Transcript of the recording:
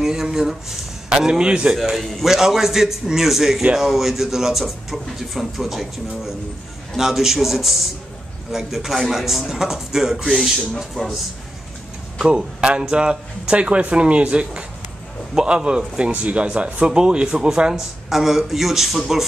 Him, you know. And the music. We always did music, you know, we did a lot of different projects, you know, and now the shoes, it's like the climax of the creation for us. Cool. And take away from the music, what other things do you guys like? Football? Are you football fans? I'm a huge football